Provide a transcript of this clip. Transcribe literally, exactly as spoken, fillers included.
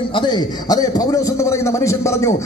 അതെ അതെ, പൗലോസ് എന്ന് പറയുന്ന മനുഷ്യൻ പറഞ്ഞു.